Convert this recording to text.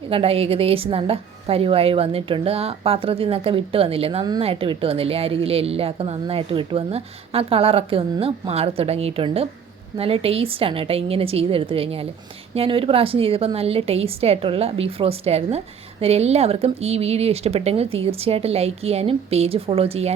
കണ്ട ഏകദേശം നല്ല പരുവായി വന്നിട്ടുണ്ട്. ആ പാത്രത്തിൽ നിന്നൊക്കെ വിട്ട് വന്നില്ലേ, നന്നായിട്ട് വിട്ട് വന്നില്ലേ, അരികിലെ എല്ലാമൊക്കെ നന്നായിട്ട് വിട്ട് വന്ന് ആ കളറൊക്കെ ഒന്ന് മാറി തുടങ്ങിയിട്ടുണ്ട്. നല്ല ടേസ്റ്റാണ് കേട്ടോ ഇങ്ങനെ ചെയ്തെടുത്ത് കഴിഞ്ഞാൽ. ഞാൻ ഒരു പ്രാവശ്യം ചെയ്തപ്പോൾ നല്ല ടേസ്റ്റായിട്ടുള്ള ബീഫ് റോസ്റ്റായിരുന്നു. അന്നേരം എല്ലാവർക്കും ഈ വീഡിയോ ഇഷ്ടപ്പെട്ടെങ്കിൽ തീർച്ചയായിട്ടും ലൈക്ക് ചെയ്യാനും പേജ് ഫോളോ ചെയ്യാനും.